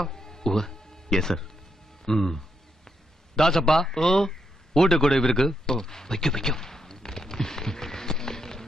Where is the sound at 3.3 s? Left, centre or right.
Centre.